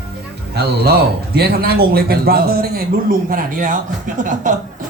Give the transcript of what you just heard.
Hello. เดี๋ยวทำหน้างงเลยเป็น Hello. brother ได้ไงรุ่นลุงขนาดนี้แล้ว